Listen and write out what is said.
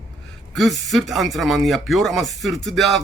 Kız sırt antrenmanı yapıyor ama sırtı daha